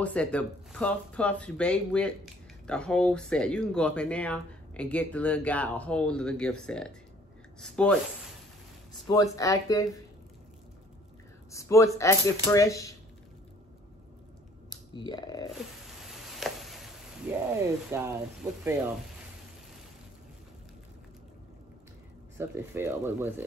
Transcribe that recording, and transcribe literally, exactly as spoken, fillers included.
Set the puff puff babe with the whole set. You can go up in there and get the little guy a whole little gift set. Sports, Sports Active, Sports Active Fresh. Yes. Yes, guys. What fell? Something fell. What was it?